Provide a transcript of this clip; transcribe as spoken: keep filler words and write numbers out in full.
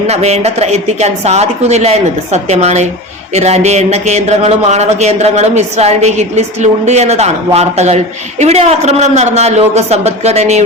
എണ്ണ വേണ്ടത്ര എത്തിക്കാൻ സാധിക്കുന്നില്ല എന്നത് സത്യമാണ്. ഇറാന്റെ എണ്ണ കേന്ദ്രങ്ങളും ആണവ കേന്ദ്രങ്ങളും ഇസ്രായേലിന്റെ ഹിറ്റ് ലിസ്റ്റിൽ ഉണ്ട് എന്നതാണ് വാർത്തകൾ. ഇവിടെ ആക്രമണം നടന്നാൽ ലോക സമ്പദ്ഘടനയുടെ